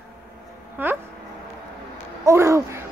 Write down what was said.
Huh? Oh no!